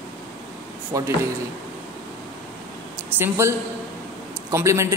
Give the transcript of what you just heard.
40 degree. Simple complementary.